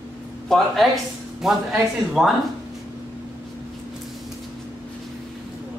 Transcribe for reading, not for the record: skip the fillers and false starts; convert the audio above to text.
For x, once x is 1.